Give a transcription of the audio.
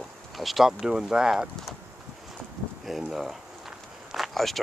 I stopped doing that, and I started.